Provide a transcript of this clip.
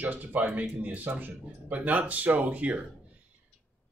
Justify making the assumption, but not so here.